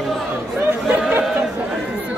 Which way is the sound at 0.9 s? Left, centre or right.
Right.